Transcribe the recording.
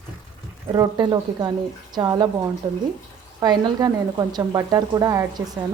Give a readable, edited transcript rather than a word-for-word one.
రొట్టెలోకి కానీ చాలా బాగుంటుంది. ఫైనల్గా నేను కొంచెం బటర్ కూడా యాడ్ చేశాను.